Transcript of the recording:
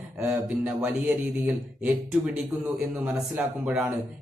പിന്നെ വലിയ രീതിയിൽ ഏറ്റുപിടിക്കുന്നു എന്ന് മനസ്സിലാക്കുമ്പോഴാണ്.